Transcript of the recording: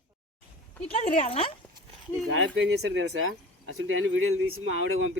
ఇట్లా తిరగాలనా? ఈ గాడప్ప ఏం చేస్తాడు తెలుసా? అసలు అన్ని వీడియోలు తీసి మా ఆవిడ పంపి.